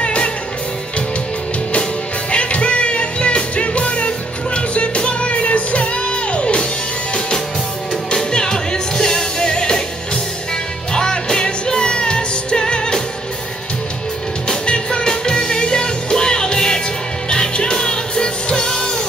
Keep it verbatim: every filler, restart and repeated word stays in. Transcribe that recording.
If he had lived, he would have crucified himself. Now he's standing on his last step in front of oblivion. Well, it becomes his soul.